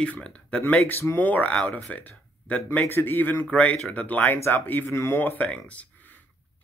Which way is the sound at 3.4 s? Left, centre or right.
Left.